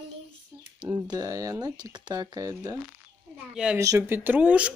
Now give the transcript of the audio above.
Да, и она тик-такает, да? Да. Я вяжу петрушку.